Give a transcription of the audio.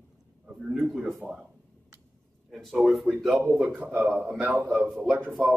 of your nucleophile. And so if we double the amount of electrophile